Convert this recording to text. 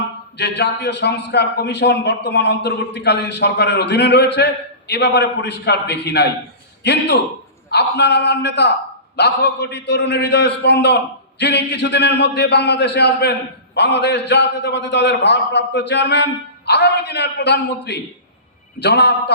যে জাতীয় সংস্কার কমিশন বর্তমান অন্তর্বর্তীকালীন সরকারের অধীনে রয়েছে, এ ব্যাপারে পরিষ্কার দেখি নাই। কিন্তু আপনার আমার নেতা, লাখো কোটি তরুণের হৃদয় স্পন্দন, যিনি কিছুদিনের মধ্যে বাংলাদেশে আসবেন, বাংলাদেশ জাতীয়তাবাদী দলের ভারপ্রাপ্ত চেয়ারম্যান, আগামী দিনের প্রধানমন্ত্রী জনাব।